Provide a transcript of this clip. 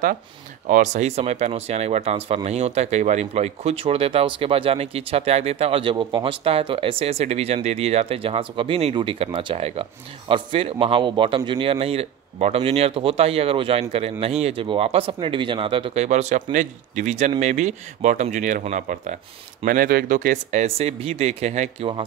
और सही समय पर एनओसी आने के बाद ट्रांसफ़र नहीं होता है। कई बार एम्प्लॉय खुद छोड़ देता है, उसके बाद जाने की इच्छा त्याग देता है, और जब वो पहुंचता है तो ऐसे ऐसे डिवीज़न दे दिए जाते हैं जहां से कभी नहीं ड्यूटी करना चाहेगा, और फिर वहां वो बॉटम जूनियर नहीं, बॉटम जूनियर तो होता ही अगर वो ज्वाइन करे, नहीं है, जब वो वापस अपने डिवीज़न आता है तो कई बार उसे अपने डिवीज़न में भी बॉटम जूनियर होना पड़ता है। मैंने तो एक दो केस ऐसे भी देखे हैं कि वहाँ।